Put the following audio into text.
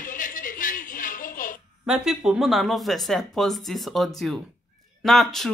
My people, make una no vex say I pause this audio. Na true.